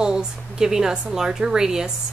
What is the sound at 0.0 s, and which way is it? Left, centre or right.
Speech, centre.